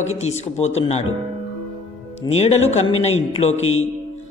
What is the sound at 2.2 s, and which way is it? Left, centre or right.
A man's voice, left.